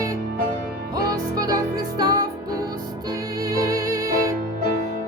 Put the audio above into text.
Господа Христа впусти.